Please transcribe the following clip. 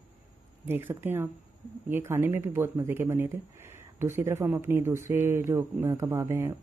देख सकते हैं आप, ये खाने में भी बहुत मज़े के बने थे। दूसरी तरफ हम अपनी दूसरे जो कबाब हैं।